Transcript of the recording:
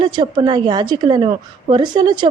చొప్పున యాజకులను వరుసల.